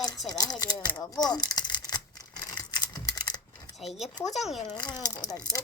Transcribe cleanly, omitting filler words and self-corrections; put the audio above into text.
제가 해주는 거고. 자, 이게 포장 영상보다.